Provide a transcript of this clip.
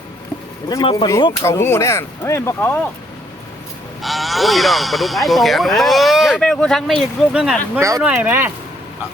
จังมาปลาดุก เขาหู้แน่ เฮ้ยบ่เขา โอ้ยพี่น้องปลาดุกตัวแขนโอ้ย เดี๋ยวไปกูสั่งมาอีกลูกนึงอ่ะน้อยๆแม่